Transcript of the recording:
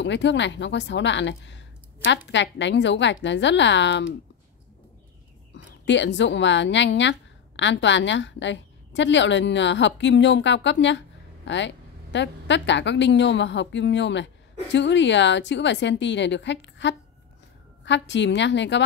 Cái thước này nó có 6 đoạn này, cắt gạch đánh dấu gạch là rất là tiện dụng và nhanh nhá, an toàn nhá. Đây, chất liệu là hợp kim nhôm cao cấp nhá. Đấy, tất cả các đinh nhôm và hợp kim nhôm này. Chữ thì chữ và centi này được khắc chìm nhá, nên các bác.